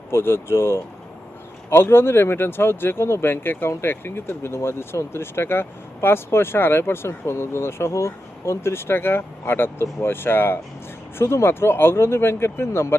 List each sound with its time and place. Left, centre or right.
0.1 s speech: left